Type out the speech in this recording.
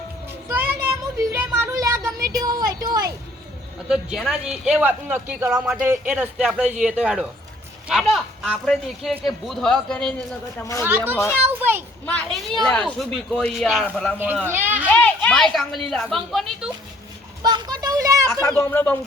તો એને હું બીવડે મારું લે, ગમે તેવો હોય તો હોય. તો જેનાજી, એ વાતનું નક્કી કરવા માટે એ રસ્તે આપણે જઈએ તો હેડો. હેડો. આપણે દેખીએ કે ભૂત હોય કે નહીં, નકર તમારો વેમ હોય. આ તો નહીં આવું ભાઈ. મારે નહીં આવું. એટલે શું બીકો યાર, ભલા મોણા. એ, એ, માઈક આંગળી લાગી. બંકો નહીં તું. બંકો તો લે. આખા ગામનો.